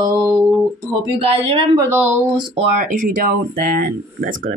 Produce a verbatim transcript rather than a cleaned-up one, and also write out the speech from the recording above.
Hope you guys remember those, or if you don't, then that's gonna